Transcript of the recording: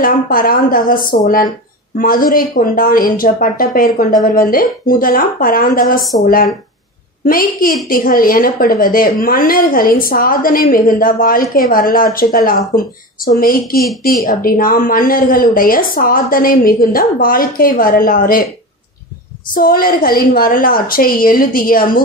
பராந்தக சோழன். மதுரை கொண்டான் என்ற பட்டப்பெயர் கொண்டவர் முதலாம் பராந்தக சோழன். மெய்கீர்த்திகள் எனப்படுவது மன்னர்களின் சாதனை மிகுந்த வாழ்க்கை வரலாற்றுகள் ஆகும். ஸோ மெய்கீர்த்தி அப்படின்னா மன்னர்களுடைய சாதனை மிகுந்த வாழ்க்கை வரலாறு. சோழர்களின் வரலாற்றை எழுதிய